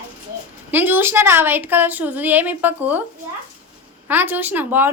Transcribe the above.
నేను చూసినారా white colour shoes? ఏమి ఇప్పకు. చూసిన. బాగున్నాయి.